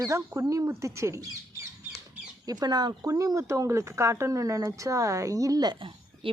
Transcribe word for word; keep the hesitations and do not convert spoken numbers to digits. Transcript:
இதுதான் குன்னிமுத்து செடி. இப்போ நான் குன்னிமுத்து உங்களுக்கு காட்டணும்னு நினச்சா இல்லை.